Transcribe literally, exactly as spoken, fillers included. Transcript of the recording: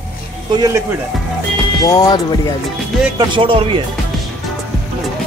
तो ये लिक्विड है। बहुत बढ़िया जी। ये एक कट शॉट और भी है।